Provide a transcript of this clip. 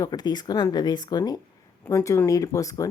ఒకటి తీసుకొని అందులో వేసుకొని కొంచెం నీళ్ళు పోసుకొని.